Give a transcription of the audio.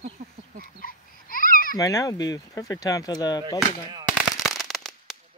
Right now would be perfect time for the bubble gum.